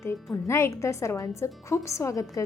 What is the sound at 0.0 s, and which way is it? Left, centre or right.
A woman's voice, left.